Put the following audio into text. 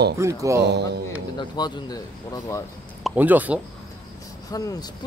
그러니까. 맨날 도와주는데 뭐라도 언제 왔어? 한 10분.